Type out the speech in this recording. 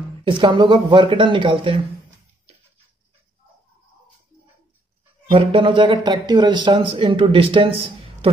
इसका हम लोग अब वर्क डन निकालते हैं। वर्क डन हो जाएगा tractive resistance into distance. तो